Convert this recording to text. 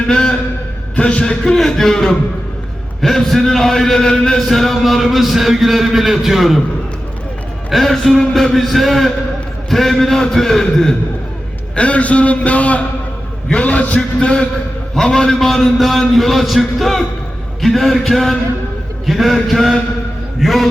Teşekkür ediyorum. Hepsinin ailelerine selamlarımı, sevgilerimi iletiyorum. Erzurum'da bize teminat verildi. Erzurum'da yola çıktık, havalimanından yola çıktık. Giderken yol.